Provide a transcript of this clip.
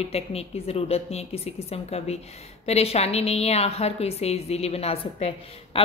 Technique की ज़रूरत नहीं है, किसी किस्म का भी परेशानी नहीं है, हर कोई इसे इजीली बना सकता है। अब।